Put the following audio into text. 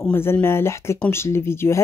ومازال ما لحت لكمش les فيديوهات.